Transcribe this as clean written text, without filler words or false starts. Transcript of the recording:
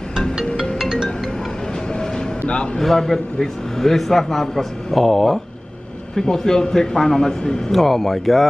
A little bit really stressed now because people still take fine on the street. Oh my God.